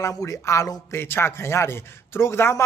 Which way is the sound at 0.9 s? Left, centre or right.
Left.